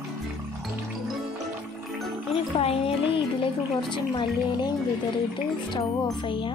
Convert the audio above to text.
ഇനി ഫൈനലി ഇതിലേക്ക് കുറച്ച് മല്ലിയിലയും വിതറിയിട്ട് സ്റ്റൗ ഓഫ് ചെയ്യാം.